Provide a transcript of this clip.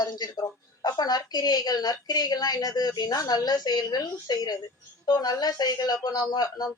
அறிஞ்சிருக்கிறோம். அப்ப நற்கிரியைகள்னா என்னது அப்படின்னா நல்ல செயல்கள் செய்யறது. ஸோ நல்ல செயல்கள் அப்போ நம்ம நம்.